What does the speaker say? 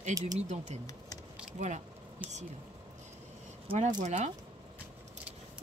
Et demi d'antenne. Voilà, ici, là. Voilà, voilà.